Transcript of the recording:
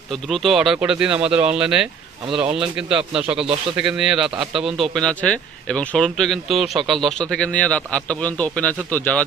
তো দ্রুত অর্ডার করে দিন আমাদের অনলাইনে। আমাদের অনলাইন কিন্তু আপনার সকাল 10টা থেকে নিয়ে রাত 8টা পর্যন্ত ওপেন আছে এবং শোরুমটা কিন্তু সকাল 10টা থেকে নিয়ে রাত 8টা পর্যন্ত ওপেন আছে। তো যারা